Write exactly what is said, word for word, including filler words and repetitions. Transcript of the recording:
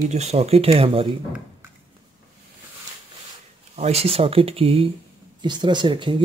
ये जो सॉकेट है हमारी आईसी सॉकेट की, इस तरह से रखेंगे।